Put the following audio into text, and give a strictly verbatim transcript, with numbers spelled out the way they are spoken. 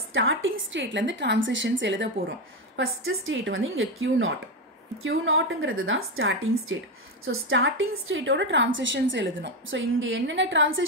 Starting ஸ்டேட்லேருந்து transitions எழுத போகிறோம். First state வந்து இங்கே Q not. Q நாட்டுங்கிறது தான் starting state. So starting ஸ்டேட்டோட transitions எழுதணும். ஸோ இங்கே என்னென்ன டிரான்சிஷன்